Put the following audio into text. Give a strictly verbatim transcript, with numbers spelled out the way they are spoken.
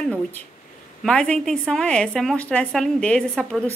Noite. Mas a intenção é essa, é mostrar essa lindeza, essa produção.